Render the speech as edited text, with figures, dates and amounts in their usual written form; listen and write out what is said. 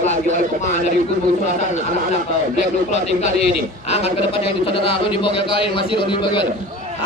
Lagi oleh pemain dari kubu selatan anak-anak Black Blue Clothing kali ini. Angkat ke depannya itu saudara Rudi Bogel kali ini, masih Rudi Bogel.